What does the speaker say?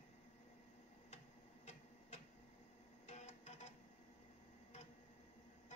(no speech)